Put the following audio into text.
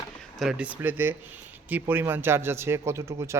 তাহলে ডিসপ্লেতে কী পরিমাণ চার্জ আছে, কতটুকু চার্জ।